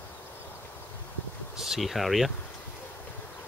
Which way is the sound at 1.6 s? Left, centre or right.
Centre.